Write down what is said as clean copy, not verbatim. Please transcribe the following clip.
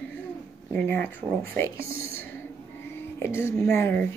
Your natural face. It doesn't matter if